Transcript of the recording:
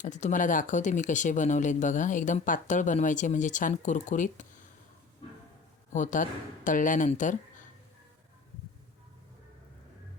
आता तुम्हाला दाखवते मी कसे बनवलेत बघा. एकदम पातळ बनवायचे म्हणजे छान कुरकुरीत होतात तळल्यानंतर.